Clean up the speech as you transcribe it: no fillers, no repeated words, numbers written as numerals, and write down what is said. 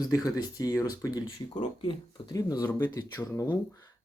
Здихати з цієї розподільчої коробки, потрібно зробити чорнову.